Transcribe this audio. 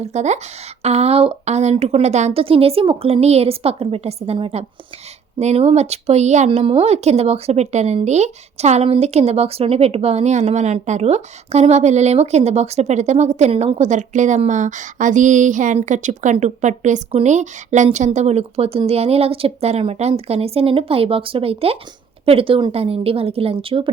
కదా, అది అంటుకున్న దాంతో తినేసి ముక్కలన్నీ ఏరేసి పక్కన పెట్టేస్తుంది అనమాట. నేను మర్చిపోయి అన్నము కింద బాక్స్లో పెట్టానండి. చాలామంది కింద బాక్స్లోనే పెట్టుబావని అన్నం అని అంటారు. కానీ మా పిల్లలేమో కింద బాక్స్లో పెడితే మాకు తినడం కుదరట్లేదమ్మా, అది హ్యాండ్ కర్చీఫ్ కంటూ పట్టేసుకుని లంచ్ అంతా ఒలికిపోతుంది అని ఇలాగ చెప్తారనమాట. అందుకనేసి నేను పై బాక్స్లో అయితే పెడుతూ ఉంటానండి వాళ్ళకి లంచ్.